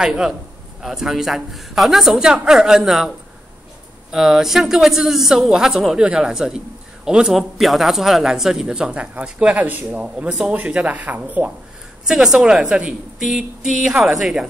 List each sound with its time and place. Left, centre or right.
0.0 s speech: centre
4.1 s speech: centre
12.1 s speech: centre